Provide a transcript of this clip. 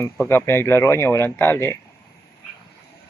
Pagka pinaglaruan niya, walang tali.